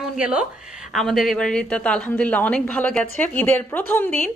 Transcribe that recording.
কেমন গেল আমাদের এবারের ঈদটা? তো আলহামদুলিল্লাহ অনেক ভালো গেছে। ঈদের প্রথম দিন।